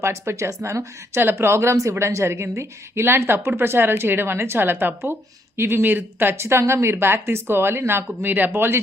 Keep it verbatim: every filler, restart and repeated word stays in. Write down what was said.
Participate చేస్తున్నాను. చాలా programmes ఇవ్వడం జరిగింది. ఇలాంటి తప్పుడు ప్రచారాలు చేయడం అనేది చాలా తప్పు. ఇవి మీరు ఖచ్చితంగా మీరు బ్యాక్ తీసుకోవాలి. నాకు మీరు అపాలజీ.